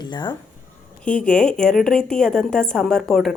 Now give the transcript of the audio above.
ಇಲ್ಲ. ಹೀಗೆ ಎರಡು ರೀತಿಯಾದಂಥ ಸಾಂಬಾರು ಪೌಡ್ರ್.